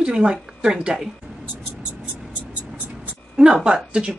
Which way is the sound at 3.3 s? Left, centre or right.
Centre.